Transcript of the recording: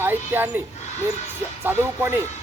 సాహిత్యాన్ని మీరు చదువుకొని.